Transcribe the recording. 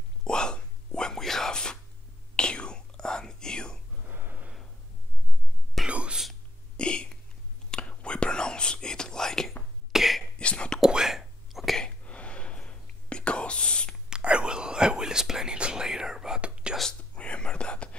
Well, when we have Q and U plus E, we pronounce it like que, it's not que, okay? Because I will explain it later, but just remember that.